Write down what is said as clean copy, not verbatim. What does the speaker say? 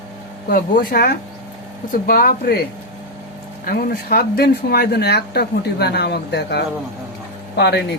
বসা বলছে, বাপ রে, আমি কোনো 7 দিন সময় দিন একটা খুঁটি বানা আমাকে দেখা পারেনি।